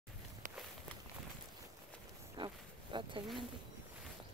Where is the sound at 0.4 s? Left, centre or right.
Right.